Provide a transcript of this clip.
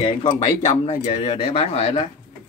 Con 700 đó về để bán lại đó.